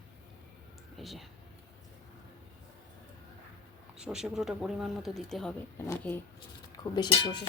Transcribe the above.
এই যে সর্ষে গুঁড়োটা পরিমাণ মতো দিতে হবে, নাকি খুব বেশি সর্ষে।